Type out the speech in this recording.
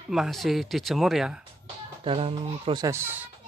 Masih dijemur ya, dalam proses.